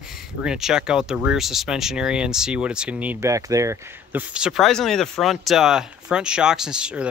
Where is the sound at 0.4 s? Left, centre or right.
Centre.